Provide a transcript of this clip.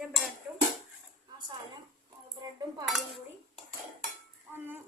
ബ്രെഡും ആ സാധനം, ബ്രെഡും പാലും കൂടി ഒന്ന്.